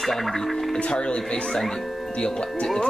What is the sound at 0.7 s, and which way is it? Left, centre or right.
Speech, left.